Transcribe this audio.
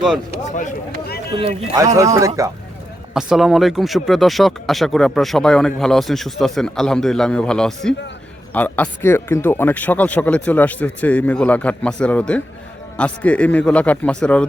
600 টাকা। আসসালামু আলাইকুম সুপ্রিয় দর্শক, আশা করি আপনারা সবাই অনেক ভালো আছেন, সুস্থ আছেন। আলহামদুলিল্লাহ আমিও ভালো আছি। আর আজকে কিন্তু অনেক সকাল সকালে চলে আসছে হচ্ছে এই মেঘুলাঘাট মাছের আড়তে। আজকে এই মেঘুলাঘাট মাছের আড়ত।